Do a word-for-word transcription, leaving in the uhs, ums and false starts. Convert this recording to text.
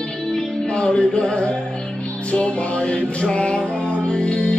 A lidé, co mají přání.